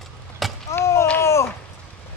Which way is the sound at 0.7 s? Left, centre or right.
Left.